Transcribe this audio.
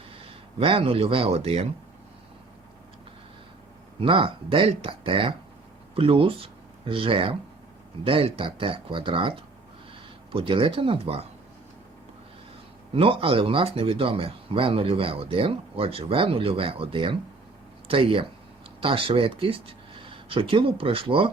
V0 1 на дельта Т плюс G дельта Т квадрат поділити на 2. Ну, але у нас невідоме V0 1, отже, V0 1 це є та швидкість, що тіло пройшло.